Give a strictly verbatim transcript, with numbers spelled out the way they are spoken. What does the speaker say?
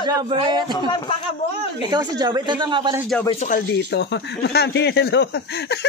Jobert. Magpakabog. Ikaw si Jobert. Ito nga pala si Jobert Sukal dito. Mami, hello.